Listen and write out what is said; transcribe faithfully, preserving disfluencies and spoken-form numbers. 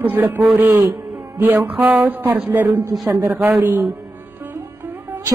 په زړه پورې د یو خاص طرز لرونکي سندرغاړي.